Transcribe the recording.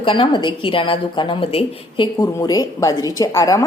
दुकानामध्ये, किराणा दुकानामध्ये हे कुरमुरे बाजरीचे आरामात.